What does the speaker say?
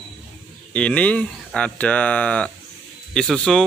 Ini ada Isuzu